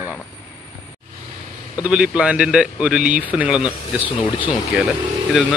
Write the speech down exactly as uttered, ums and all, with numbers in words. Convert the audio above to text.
അതുപോലെ ഈ പ്ലാന്റിന്റെ ഒരു ലീഫ് നിങ്ങളൊന്ന് ജസ്റ്റ് ഒന്ന് ഒടിച്ചു നോക്കിയാൽ ഇതിൽ നിന്ന്